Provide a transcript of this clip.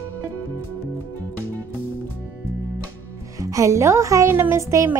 Hello, हाय, नमस्ते।